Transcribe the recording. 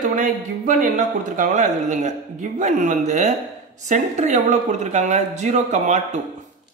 Given என்ன கொடுத்துருக்காங்களோ அது எழுதுங்க. கிவன் வந்து சென்டர் எவ்வளோ கொடுத்துருக்காங்க? 0, 2.